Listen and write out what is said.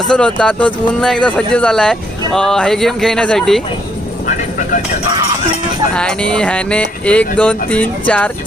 होता तोच पुन्हा एकदा सज्ज झालाय हे गेम खेळण्यासाठी. आणि ह्याने 1, 2, 3, 4.